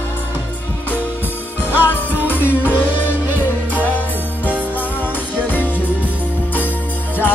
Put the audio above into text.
Got to be ready. Storms getting.